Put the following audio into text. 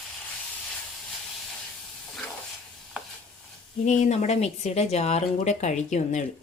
ഇനി നമ്മുടെ മിക്സിയുടെ ജാറും കൂടെ കഴുകി ഒന്ന്